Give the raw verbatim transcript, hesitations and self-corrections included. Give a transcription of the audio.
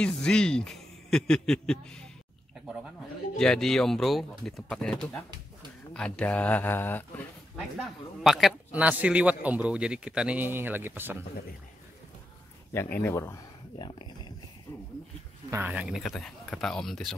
Amazing. Jadi Om Bro, di tempat ini tuh ada paket nasi liwet Om Bro. Jadi kita nih lagi pesan. Yang ini bro, yang ini. Nah, yang ini katanya, kata Om Tis.